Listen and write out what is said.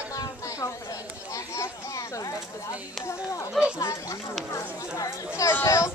Sorry, Joe.